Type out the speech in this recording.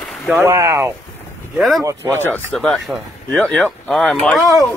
Got Wow. Get him? Watch out, step back. Yep. All right, Mike. Oh!